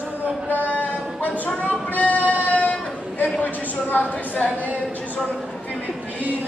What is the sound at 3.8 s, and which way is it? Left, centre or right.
Speech, left.